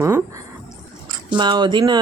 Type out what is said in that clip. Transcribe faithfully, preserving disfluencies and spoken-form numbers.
మా వదిన.